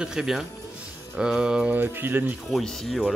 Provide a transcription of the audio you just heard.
Très bien. Et puis les micros ici, voilà.